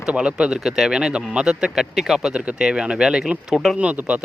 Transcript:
வளர்ப்பதற்கு தேவையான, இந்த மதத்தை கட்டி காப்பதற்கு தேவையான வேலைகளும் தொடர்ந்து வந்து.